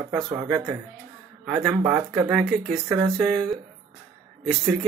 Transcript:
आपका स्वागत है। आज हम बात कर रहे हैं कि किस तरह से स्त्री की।